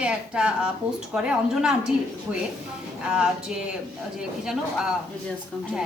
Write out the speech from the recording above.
একটা পোস্ট করে অঞ্জনা আন্টি হয়ে, যে কি জানো, হ্যাঁ।